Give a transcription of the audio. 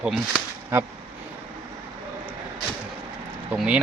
ผมครับ ตรงนี้